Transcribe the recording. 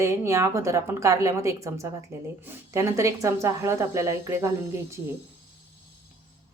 या अगोदर आपण कारल्यामध्ये 1 चमचा घातलेले. त्यानंतर 1 चमचा हळद आपल्याला इकडे घालून घ्यायची आहे.